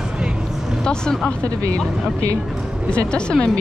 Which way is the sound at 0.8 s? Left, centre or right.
Left.